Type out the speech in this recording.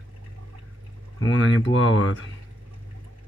Вон они плавают.